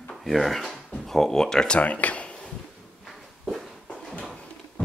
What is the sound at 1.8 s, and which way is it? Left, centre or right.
Speech, left.